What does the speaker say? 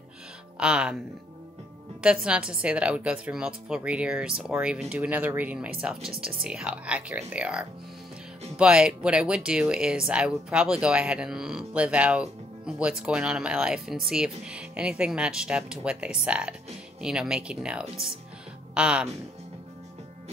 That's not to say that I would go through multiple readers or even do another reading myself just to see how accurate they are. But what I would do is I would probably go ahead and live out what's going on in my life and see if anything matched up to what they said, you know, making notes.